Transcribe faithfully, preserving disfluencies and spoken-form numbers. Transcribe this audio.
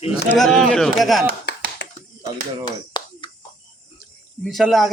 দুই হাত তুলে একটু দেখান। ইনশাল্লাহ।